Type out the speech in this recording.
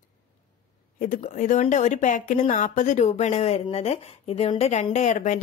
ഇതുകൊണ്ട് ഒരു പാക്കിന് 40 രൂപയാണ് വരുന്നത്. ഇതുകൊണ്ട് 2 ഹെയർ ബാൻഡ്.